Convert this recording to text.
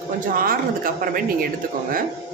கொஞ்சம் ஆறுனதுக்கு அப்புறமே நீங்கள் எடுத்துக்கோங்க.